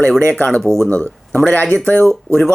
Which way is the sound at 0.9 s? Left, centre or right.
Left.